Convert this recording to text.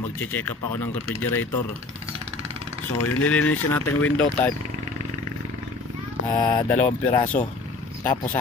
Magche-check up ako ng refrigerator. So yung lilinisin natin window type, dalawang piraso. Tapos.